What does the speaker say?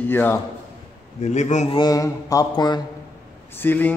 The living room popcorn ceiling.